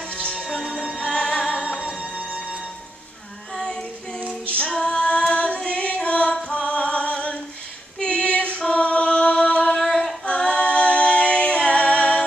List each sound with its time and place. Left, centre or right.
0.1 s music: left
3.5 s child singing: centre
4.6 s female singing: left
5.7 s music: left
8.0 s female singing: left
8.5 s a capella: left
9.7 s female singing: centre
10.2 s a capella: left